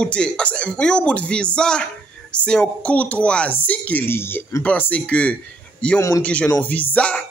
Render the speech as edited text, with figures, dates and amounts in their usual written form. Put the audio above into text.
Koute, paske yon bout viza, se yon koutwazi ke li ye. M panse ke yon moun ki jwenn yon viza.